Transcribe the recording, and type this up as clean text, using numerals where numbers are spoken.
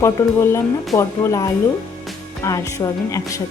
পটল বললাম না, পটল, আলু আর সয়াবিন একসাথে।